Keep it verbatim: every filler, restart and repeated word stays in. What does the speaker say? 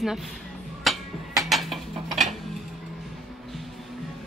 Neuf.